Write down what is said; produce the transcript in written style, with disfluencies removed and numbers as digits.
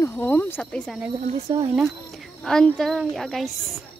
Home, सबैजना जाँदैछ, होइन? अन्त या गाइस।